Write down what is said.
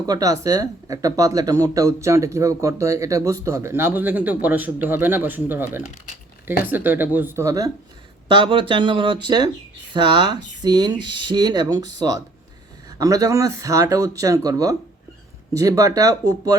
কটা আছে, একটা পাতলা একটা মোটা, উচ্চারণটা কীভাবে করতে হয় এটা বুঝতে হবে। না বুঝলে কিন্তু পড়া শুদ্ধ হবে না বা সুন্দর হবে না, ঠিক আছে? তো এটা বুঝতে হবে। তারপরে 4 নম্বর হচ্ছে সা, সিন, শিন এবং সদ। আমরা যখন সাটা উচ্চারণ করব, জিহ্বাটা উপরে।